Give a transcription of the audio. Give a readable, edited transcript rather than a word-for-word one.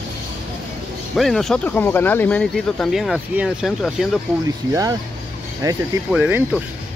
Bueno, y nosotros como canal Ismenia y Tito también aquí en el centro haciendo publicidad a este tipo de eventos.